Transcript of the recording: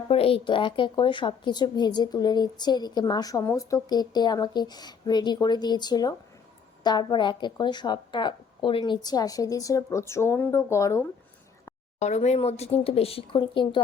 তারপর এই তো এক এক করে সব কিছু ভেজে তুলে নিচ্ছে। এদিকে মা সমস্ত কেটে আমাকে রেডি করে দিয়েছিল। তারপর এক এক করে সবটা করে নিচ্ছে। আর সেদিন ছিল প্রচণ্ড গরম, গরমের মধ্যে কিন্তু বেশিক্ষণ কিন্তু।